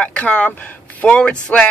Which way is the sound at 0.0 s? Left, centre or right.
Left.